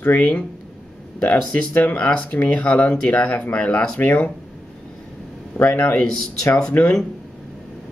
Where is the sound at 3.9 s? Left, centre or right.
Left.